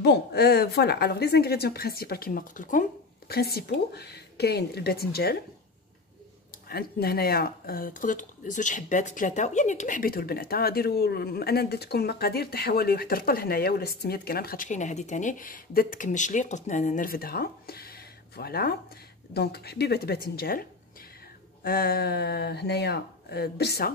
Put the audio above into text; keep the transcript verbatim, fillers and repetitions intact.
Bon, voilà, alors les ingrédients principaux كيما قلت لكم principaux، كاين الباذنجان عندنا هنايا، آه، تقدروا زوج حبات، ثلاثة، يعني كيما حبيتوا البنات ديروا. أنا درت لكم مقادير تاع حوالي واحد الرطل هنايا ولا ستمية غرام، خاطر كاينه هذه ثاني بدات تكمش لي، قلت نرفدها. Voilà، donc حبيبه باذنجان، آه هنايا درسه.